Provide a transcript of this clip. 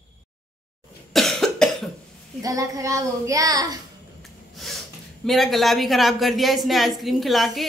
गला खराब हो गया। मेरा गला भी खराब कर दिया इसने आइसक्रीम खिला के।